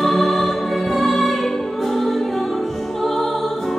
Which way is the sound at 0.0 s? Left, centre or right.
Centre.